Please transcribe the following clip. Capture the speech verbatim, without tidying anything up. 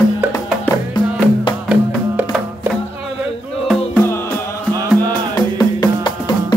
(no speech)